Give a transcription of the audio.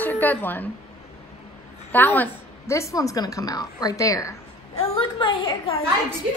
Your good one. That one. This one's going to come out right there. And look at my hair, guys.